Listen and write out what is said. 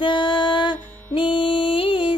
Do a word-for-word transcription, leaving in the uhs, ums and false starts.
The నీ.